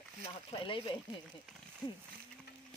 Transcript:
नाख्लायलायबाय।